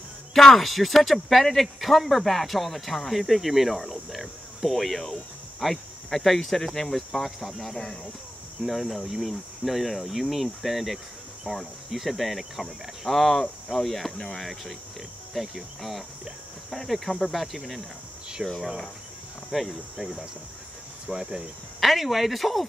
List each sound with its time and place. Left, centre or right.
0.3 s speech: centre
7.8 s speech: centre
8.6 s speech: centre
18.4 s speech: right
19.5 s speech: centre
21.1 s speech: right
21.7 s speech: centre